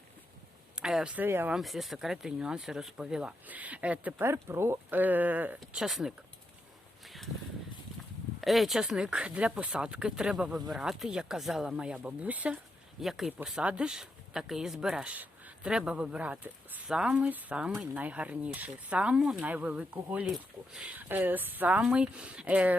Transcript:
Все я вам всі секрети, нюанси розповіла. Тепер про часник. Часник для посадки треба вибирати, як казала моя бабуся, який посадиш, такий і збереш. Треба вибирати самий-самий найгарніший, саму найвелику голівку, самий.